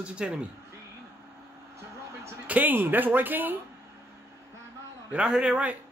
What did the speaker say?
What you telling me? Keane, that's Roy Keane? Did I hear that right?